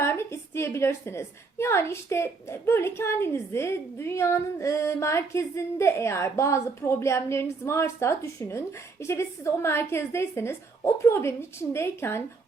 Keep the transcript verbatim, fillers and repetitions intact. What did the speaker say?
Vermek isteyebilirsiniz. Yani işte böyle kendinizi dünyanın e, merkezinde eğer bazı problemleriniz varsa düşünün. İşte ve siz o merkezdeyseniz o problemin içindeyken.